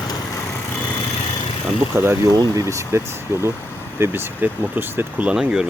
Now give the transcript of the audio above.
Ben bu kadar yoğun bir bisiklet yolu ve bisiklet, motosiklet kullanan görmedim.